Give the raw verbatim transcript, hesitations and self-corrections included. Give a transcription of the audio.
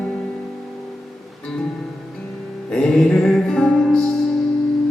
Edelweiss.